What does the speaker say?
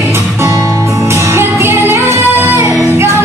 Me tienes.